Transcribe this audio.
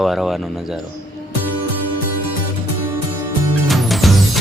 સવાર હવાનો નજારો.